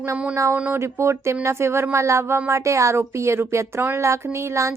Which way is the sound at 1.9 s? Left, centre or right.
Right.